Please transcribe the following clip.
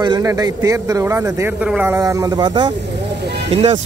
கோயில் இன்றைக்கு தேர் திருவிழா. அந்த தேர் திருவிழாவில் தான் வந்து பார்த்தா இந்த.